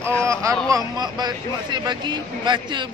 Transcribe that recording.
Arwah mak saya bagi baca.